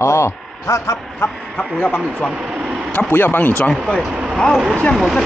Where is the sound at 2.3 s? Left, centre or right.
Centre.